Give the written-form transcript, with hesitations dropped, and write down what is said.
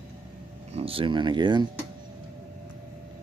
I'll zoom in again.